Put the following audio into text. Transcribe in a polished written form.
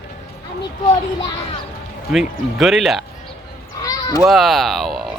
আমি গরিলা। তুমি gorilla? Wow.